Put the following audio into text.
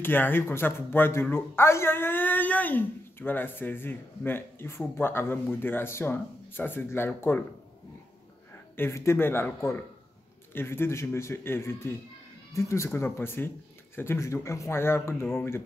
Qui arrive comme ça pour boire de l'eau. Aïe, aïe, aïe, aïe, aïe. Tu vas la saisir. Mais il faut boire avec modération. Hein. Ça, c'est de l'alcool. Évitez mais l'alcool. Évitez de chez monsieur, évitez. Dites-nous ce que vous en pensez. C'est une vidéo incroyable que nous avons envie de